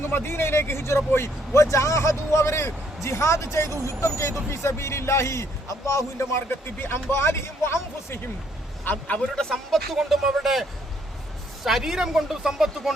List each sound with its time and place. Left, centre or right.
0.0 s speech: left
8.9 s a man's voice: left
9.4 s speech: centre